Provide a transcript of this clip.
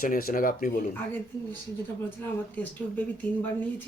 নিয়েছেন, আগে আপনি বলুন। আগের দিন যেটা বলেছিলাম, আমার test tube baby তিনবার নিয়েছি।